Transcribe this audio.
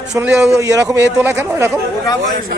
সোনালি এরকম এ তোলা কেন এরকম?